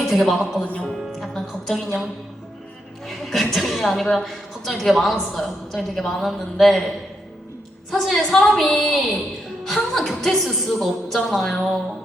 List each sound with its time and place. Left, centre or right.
0.0 s a man's voice: centre
0.6 s speech: left
0.9 s music: centre
3.1 s a woman's voice: centre
7.9 s a woman's voice: centre